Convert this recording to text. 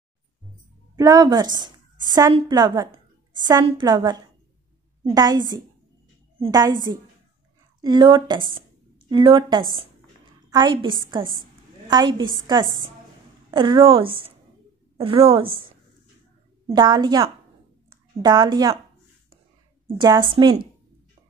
Flowers: sunflower, sunflower, daisy, daisy, lotus, lotus, hibiscus, hibiscus, rose, rose, dahlia, dahlia, jasmine.